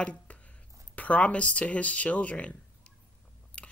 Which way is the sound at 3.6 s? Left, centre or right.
Left.